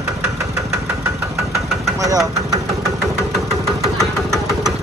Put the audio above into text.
Mày giờ.